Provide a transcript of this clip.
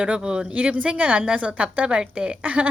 여러분 이름 생각 안 나서 답답할 때.